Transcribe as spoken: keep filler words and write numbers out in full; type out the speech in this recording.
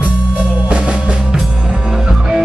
(no speech)